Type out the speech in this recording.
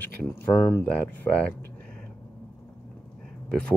Confirm that fact before.